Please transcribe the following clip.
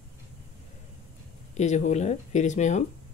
ये जो होल है, फिर इसमें हम